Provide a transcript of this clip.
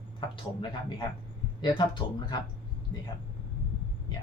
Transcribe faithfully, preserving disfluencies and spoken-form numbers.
ทับถมนะครับนี่ครับเรียกทับถมนะครับนี่ครับ